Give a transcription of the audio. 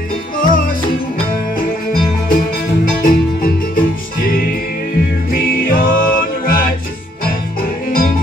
Voice and word. Steer me on the righteous pathway.